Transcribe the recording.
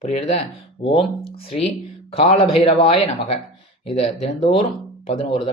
புரியுறதா? ஓம் ஸ்ரீ காலபைரவாய நமக. இதை தினந்தோறும் 11.